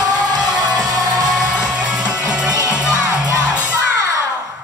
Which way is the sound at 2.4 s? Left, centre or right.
Right.